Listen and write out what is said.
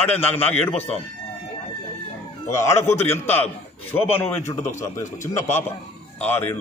నాకు ఏడుపు వస్తా ఉంది. ఒక ఆడకూతురు ఎంత శోభ అనుభవించి ఉంటుందో ఒకసారి అర్థం చేసుకో. చిన్న పాప, 6 ఏళ్ళు.